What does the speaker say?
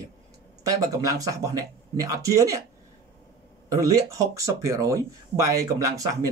តែបើកម្លាំងផ្សះរបស់អ្នកអត់ជានេះរលាក60% បែកម្លាំងផ្សះមាន។